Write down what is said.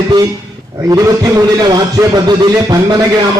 2023 വാർഷിക പദ്ധതിയിലെ പന്മന ഗ്രാമ.